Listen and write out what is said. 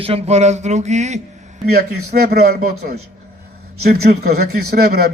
Po raz drugi. Jakieś srebro albo coś. Szybciutko, z jakieś srebra.